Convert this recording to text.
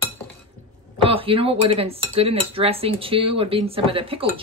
Oh, you know what would have been good in this dressing too? Would have been some of the pickle